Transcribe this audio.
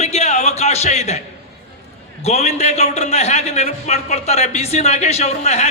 ನಿಮಗೆ ಅವಕಾಶ ಇದೆ. ಗೋವಿಂದೇಗೌಡರನ್ನ ಹೇಗೆ ನೆನಪು ಮಾಡ್ಕೊಳ್ತಾರೆ, BC Nagesh ಅವ್ರನ್ನ ಹೇಗೆ.